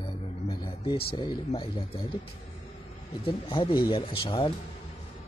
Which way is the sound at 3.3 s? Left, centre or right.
Left.